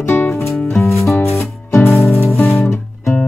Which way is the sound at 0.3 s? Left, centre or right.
Left.